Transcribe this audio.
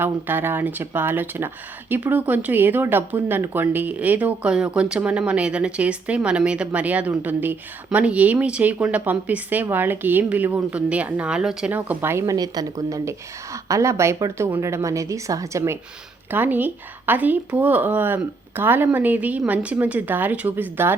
ఉంటారా అని చెప్పి ఆలోచన. ఇప్పుడు కొంచెం ఏదో డబ్బు ఉందనుకోండి, ఏదో కొంచెమన్నా మనం ఏదైనా చేస్తే మన మీద మర్యాద ఉంటుంది. మనం ఏమీ చేయకుండా పంపిస్తే వాళ్ళకి ఏం విలువ ఉంటుంది అన్న ఆలోచన, ఒక భయం అనేది తనకుందండి. అలా భయపడుతూ ఉండడం అనేది సహజమే. కానీ అది కాలం అనేది మంచి మంచి దారి.